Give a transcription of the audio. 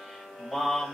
मां।